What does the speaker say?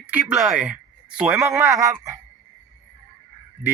กริบเลย สวยมากๆครับ